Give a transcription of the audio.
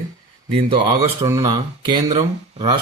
దీంతో ఆగస్టు 2న కేంద్రం, రాష్ట్ర